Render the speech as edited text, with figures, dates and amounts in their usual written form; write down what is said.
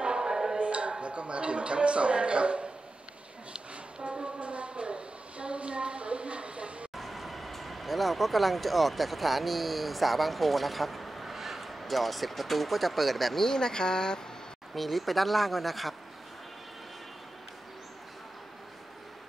แล้วก็มาถึงชั้น2ครับ แล้วเราก็กำลังจะออกจากสถานีสาวบางโพนะครับ หยอดเสร็จประตูก็จะเปิดแบบนี้นะครับ มีลิฟต์ไปด้านล่างด้วยนะครับ